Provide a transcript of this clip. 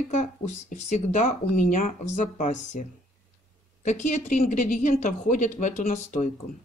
Всегда у меня в запасе. Какие три ингредиента входят в эту настойку?